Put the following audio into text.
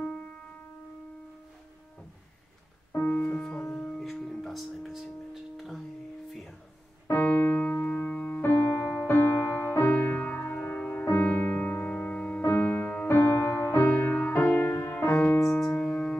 Von vorne, ich spiele den Bass ein bisschen mit. 3, 4. 1, 2.